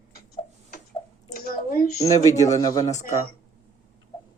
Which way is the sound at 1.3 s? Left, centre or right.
Left.